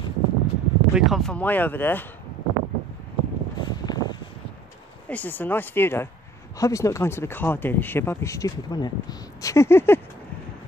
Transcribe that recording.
We come from way over there. This is a nice view though. I hope it's not going to the car dealership. That'd be stupid, wouldn't it?